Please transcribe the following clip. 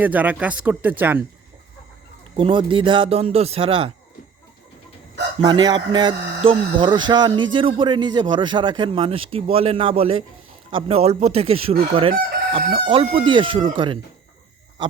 যারা কাজ করতে চান, কোনো দ্বিধা দ্বন্দ্ব ছাড়া, মানে আপনি একদম ভরসা, নিজের উপরে নিজে ভরসা রাখেন, মানুষ কি বলে না বলে, আপনি অল্প থেকে শুরু করেন, আপনি অল্প দিয়ে শুরু করেন।